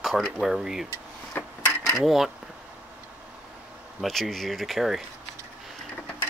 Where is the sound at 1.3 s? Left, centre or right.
Left.